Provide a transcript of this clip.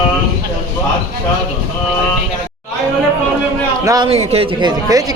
না, আমি খেয়েছি খেয়েছি খেয়েছি।